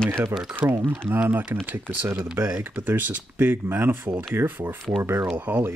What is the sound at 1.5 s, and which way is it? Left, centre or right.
Speech, right.